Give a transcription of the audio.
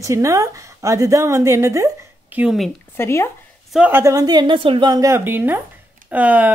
அதுதான் வந்து என்னது? கியூமின். சரியா? ஸோ அதை வந்து என்ன சொல்வாங்க அப்படின்னா,